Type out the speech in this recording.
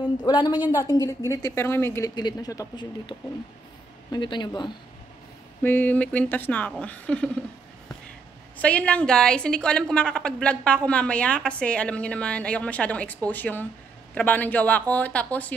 Wala naman yung dating gilit-gilit eh. Pero ngayon may gilit-gilit na siya. Tapos yung dito ko. Nakita niyo ba? May kwintas na ako. So, yun lang guys. Hindi ko alam kung makakapag-vlog pa ako mamaya kasi alam niyo naman, ayoko masyadong expose yung trabaho ng jowa ko. Tapos,